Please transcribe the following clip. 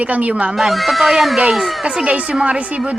Kang yumaman. Totoo yan, guys. Kasi guys, yung mga resibo.